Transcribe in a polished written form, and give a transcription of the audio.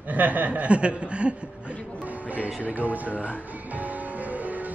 Okay, should I go with the...